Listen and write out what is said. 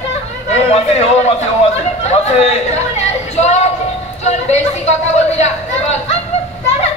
মাসি, ও মাসি, ও মাসি, মাসি। চল চল, বেশি কথা বলবি না, বল।